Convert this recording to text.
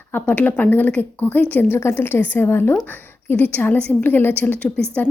అప్పట్లో పండుగలకు ఎక్కువగా ఈ చంద్రకాంతలు చేసేవాళ్ళు. ఇది చాలా సింపుల్గా ఎలా చేయాలో చూపిస్తాను.